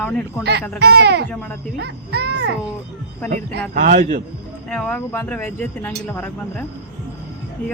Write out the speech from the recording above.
ಅವ್ನ ಹಿಡ್ಕೊಂಡು, ಯಾಕಂದ್ರೆ ಗಣಪತಿ ಪೂಜೆ ಮಾಡತ್ತೀವಿ. ಸೊ ಪನ್ನೀರ್ ತಿನ್ನತ್ತೀವಿ. ಆಯ್ತು. ಯಾವಾಗ ಬಂದ್ರೆ ವೆಜ್ಜೇ ತಿನ್ನಂಗಿಲ್ಲ ಹೊರಗೆ ಬಂದ್ರೆ. ಈಗ.